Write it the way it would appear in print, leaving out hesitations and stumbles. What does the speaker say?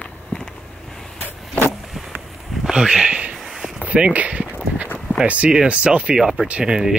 Okay, I think I see a selfie opportunity.